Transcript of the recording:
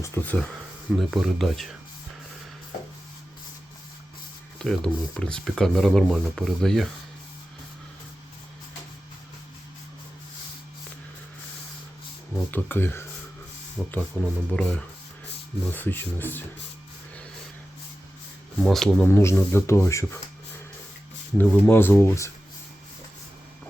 Просто це не передать. То я думаю, в принципі, камера нормально передає. Отак воно набирає насиченості. Масло нам нужно для того, щоб не вимазувалося.